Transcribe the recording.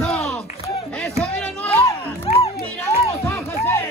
Eso, mira nomás. Mira los ojos.